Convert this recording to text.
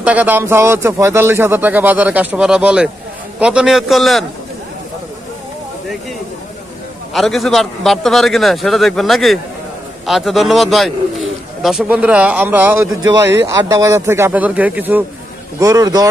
টাকা দাম চাওয়া হচ্ছে, 45,000 টাকা বাজারে কাস্টমাররা বলে। কত নিয়ত করলেন? আরো কিছু বাড়তে পারে কিনা সেটা দেখবেন নাকি? আচ্ছা, ধন্যবাদ ভাই। দর্শক বন্ধুরা, আমরা ঐতিহ্যবাহী আড্ডা বাজার থেকে আপনাদেরকে কিছু গরুর দর।